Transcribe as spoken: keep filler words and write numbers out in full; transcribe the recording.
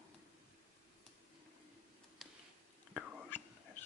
Corrosion is.